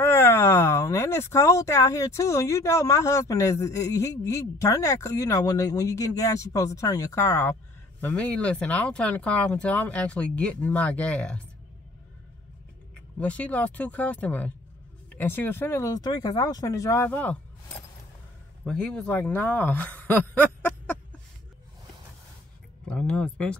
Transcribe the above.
Girl, and it's cold out here too. And you know my husband is, he turned that, you know, when you getting gas, you're supposed to turn your car off. But me, listen, I don't turn the car off until I'm actually getting my gas. But she lost 2 customers. And she was finna lose 3 because I was finna drive off. But he was like, nah. I know, especially.